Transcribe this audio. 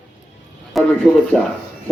শুভেচ্ছা।